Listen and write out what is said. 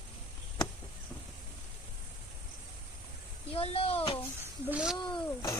Yellow. Blue.